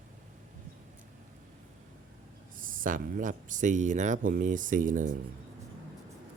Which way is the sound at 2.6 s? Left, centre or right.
Right.